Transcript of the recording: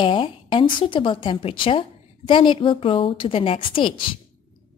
Air and suitable temperature, then it will grow to the next stage.